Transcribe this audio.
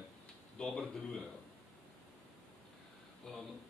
Dobro delujejo.